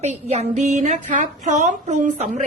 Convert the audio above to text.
ปิอย่างดีนะคะ พร้อมปรุงสำเร็จ